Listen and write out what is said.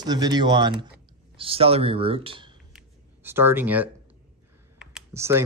The video on celery root, starting it, setting.